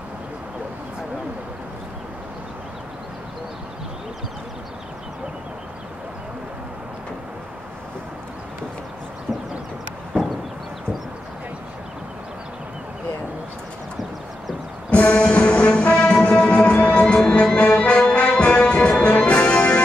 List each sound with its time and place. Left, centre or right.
14.9 s music: left
17.0 s music: centre